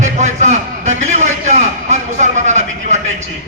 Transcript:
व्हायचा, दंगली व्हायच्या आणि मुसलमानाला भीती वाटायची.